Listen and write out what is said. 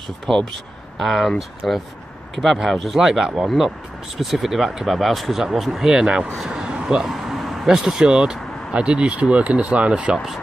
Of pubs and kind of kebab houses like that one, not specifically that kebab house because that wasn't here now, but rest assured I did used to work in this line of shops.